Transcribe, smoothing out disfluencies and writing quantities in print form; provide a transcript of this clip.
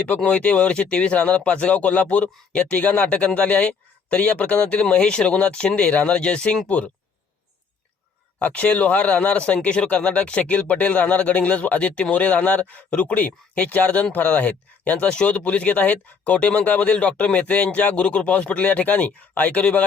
दीपक मोहिते, वयवर्षे 23, राहणार पाचगाव, कोल्हापूर या तिघांना अटक करण्यात आली आहे. तर या प्रकरणातील महेश रघुनाथ शिंदे, राहणार जयसिंगपूर, अक्षय लोहार, राहणार संकेश्वर, कर्नाटक, शकील पटेल, राहणार गडहिंग्लज, आदित्य मोरे, राहणार रुकडी हे चार जण फरार आहेत. यांचा शोध पोलीस घेत आहेत. कवठेमहांकाळमधील डॉक्टर मेहत्रे यांच्या गुरुकृपा हॉस्पिटल या ठिकाणी आयकर विभागाच्या.